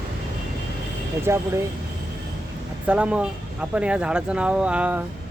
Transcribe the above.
त्याच्यापुढे चला मग आपण या झाडाचं नाव.